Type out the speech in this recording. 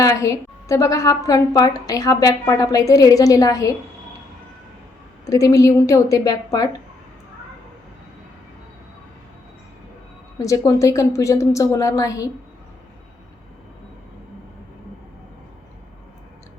आहे. तर बघा, हा फ्रंट पार्ट आणि हा बॅक पार्ट आपला इथे रेडी झालेला आहे. तर इथे मी लिहून ठेवते बॅक पार्ट, म्हणजे कोणतंही कन्फ्युजन तुमचं होणार नाही.